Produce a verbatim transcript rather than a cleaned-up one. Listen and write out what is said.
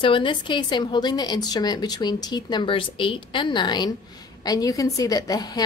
So in this case, I'm holding the instrument between teeth numbers eight and nine, and you can see that the